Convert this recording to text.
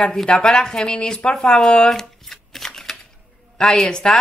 Cartita para Géminis, por favor. Ahí está.